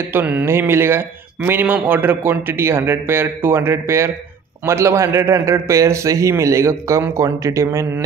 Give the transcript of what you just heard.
तो नहीं मिलेगा। Minimum order quantity 100 pair, 200 pair, मतलब 100 100 पेयर से ही मिलेगा, कम क्वांटिटी में।